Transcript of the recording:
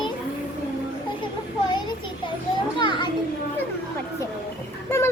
പക്ഷെ പോയൊരു ചീത്ത നമുക്ക് അടുത്ത് പഠിച്ചു നമ്മൾ.